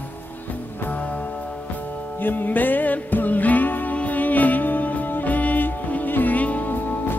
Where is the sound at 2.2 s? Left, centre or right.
Left.